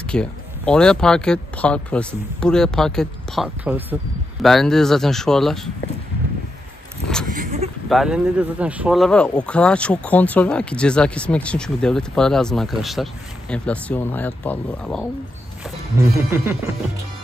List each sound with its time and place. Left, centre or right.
0.0 s speech: centre
7.2 s a sound: centre
7.9 s speech: centre